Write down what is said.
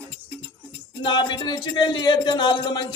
నా బిడ్డనిచ్చి పెళ్లి చేస్తే నాలుడు మంచి.